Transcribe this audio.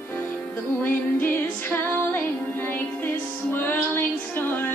The wind is howling like this swirling storm.